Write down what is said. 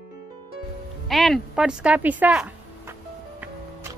And Podska Pisa.